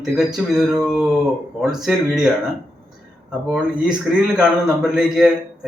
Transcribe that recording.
തികച്ചും ഇതൊരു wholesale video ആണ്. അപ്പോൾ ഈ സ്ക്രീനിൽ കാണുന്ന നമ്പറിലേക്ക്